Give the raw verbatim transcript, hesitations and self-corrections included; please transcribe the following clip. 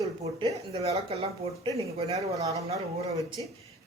போட்டு இந்த விளக்கெல்லாம் போட்டு நீங்கள் கொஞ்ச நேரம் ஒரு அரை மணி நேரம் ஊற வச்சு.